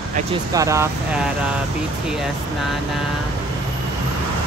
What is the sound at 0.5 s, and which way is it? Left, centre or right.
Speech, centre.